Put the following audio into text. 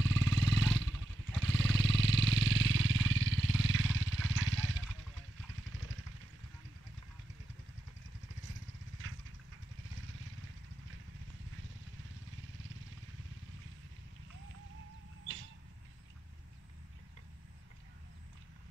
(no speech)